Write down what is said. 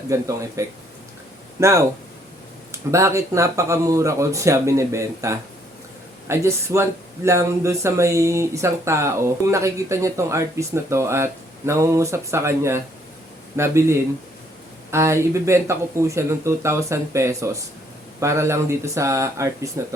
Gantong effect. Now, bakit napakamura ko siya binebenta? I just want lang doon sa may isang tao, kung nakikita niya tong art piece na to at nangungusap sa kanya na bilhin, ay ibebenta ko po siya ng 2,000 pesos para lang dito sa art piece na to.